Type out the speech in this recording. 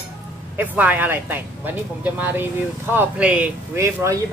FY อะไรแต่ง วันนี้ผมจะมารีวิวท่อเพลย์เวฟ